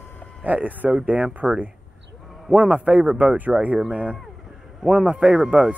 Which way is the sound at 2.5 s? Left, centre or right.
Right.